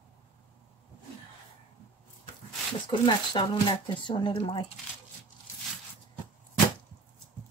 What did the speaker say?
بس كل ما تشتغلون لا تنسون الماي.